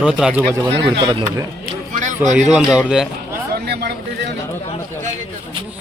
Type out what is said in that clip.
60ರ ಆಜು ಬಾಜು ಬಂದರೆ ಬಿಡ್ತಾರದು ನೋಡ್ರಿ. ಸೊ ಇದು ಒಂದು ಅವ್ರದ್ದೇ.